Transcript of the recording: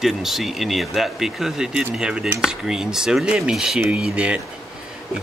Didn't see any of that because I didn't have it in screen, so let me show you that.